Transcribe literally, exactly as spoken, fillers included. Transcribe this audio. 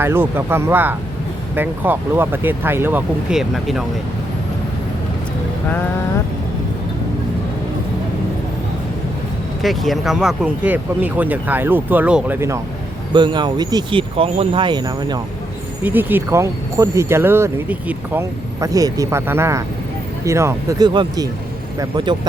ายรูปกับคำว่า แบงคอกหรือว่าประเทศไทยหรือว่ากรุงเทพนะพี่น้องเลย ป๊าด แค่เขียนคำว่ากรุงเทพก็มีคนอยากถ่ายรูปทั่วโลกเลยพี่น้อง เบิ่งเอาวิธีคิดของคนไทยนะพี่น้อง วิธีคิดของคนที่เจริญ วิธีคิดของประเทศที่พัฒนา พี่น้องก็คือความจริงแบบบ่จกตา